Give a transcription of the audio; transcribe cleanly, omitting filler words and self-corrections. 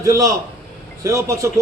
జిల్లా సేవాపక్ష.